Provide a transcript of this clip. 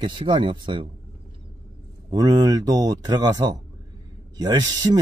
시간이 없어요. 오늘도 들어가서 열심히.